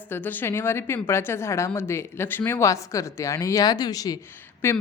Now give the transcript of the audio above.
तर शनिवारी पिंपळाच्या झाडामध्ये लक्ष्मी वास करते आणि या दिवशी.